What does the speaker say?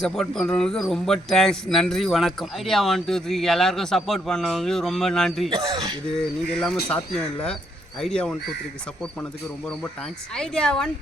Support பண்ணுறவங்களுக்கு ரொம்ப thanks, நன்றி, வணக்கம். ஐடியா 123 எல்லாருக்கும் சப்போர்ட் பண்ணவங்களுக்கு ரொம்ப நன்றி. இது நீங்கள் இல்லாமல் சாத்தியம் இல்லை. ஐடியா 123க்கு சப்போர்ட் பண்ணதுக்கு ரொம்ப ரொம்ப thanks. Idea 1.